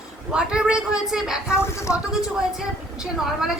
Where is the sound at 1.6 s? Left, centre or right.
Left.